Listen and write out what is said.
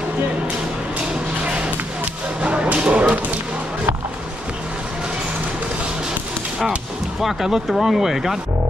Oh, fuck, I looked the wrong way. God.